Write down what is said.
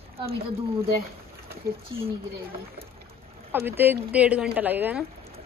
अभी तो दूध है, फिर चीनी गिरेगी। अभी तो 1-1.5 घंटा लगेगा ना।